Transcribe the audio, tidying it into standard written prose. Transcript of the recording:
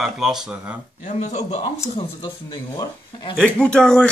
Vaak lastig, hè? Ja, maar dat is ook beangstigend, dat soort dingen, hoor. Echt. Ik moet daar.